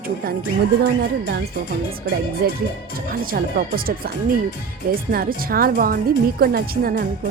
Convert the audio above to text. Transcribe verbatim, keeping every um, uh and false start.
చూడటానికి ముద్దుగా ఉన్నారు. డాన్స్ పర్ఫార్మెన్స్ కూడా ఎగ్జాక్ట్లీ చాలా చాలా ప్రాపర్ స్టెప్స్ అన్నీ వేస్తున్నారు. చాలా బాగుంది. మీకు కూడా నచ్చిందని అనుకుంటున్నాను.